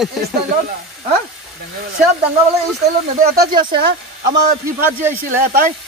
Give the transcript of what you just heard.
এই ষ্টাইলত, হা? চেপ ডাঙৰ এই ষ্টাইলত নেদে। এটা যি আছে, হা, আমাৰ ফিফাত যি আহিছিলে এটাই।